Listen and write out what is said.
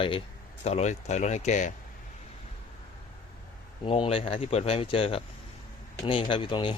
ถอยรถให้แก งงเลยหาที่เปิดไฟไม่เจอครับ นี่ครับอยู่ตรงนี้